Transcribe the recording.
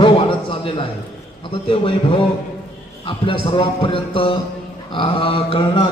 वाढत चाललेलं आहे. आता ते वैभव आपल्या सर्वांपर्यंत कळणं.